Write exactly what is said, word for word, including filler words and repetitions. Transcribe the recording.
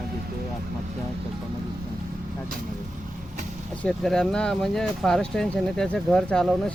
दिसतोय, आत्महत्या करताना दिसत, काय सांगणार आहे? शेतकऱ्यांना म्हणजे फारच टेन्शन आहे, त्याचं घर चालवणं.